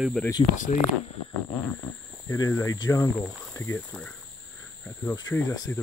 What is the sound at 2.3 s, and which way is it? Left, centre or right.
Speech, left.